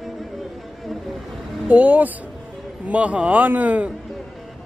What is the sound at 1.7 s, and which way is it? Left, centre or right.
A man's voice, centre.